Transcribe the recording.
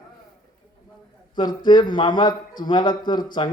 तर ते मामा तुम्हाला तर चांगलं.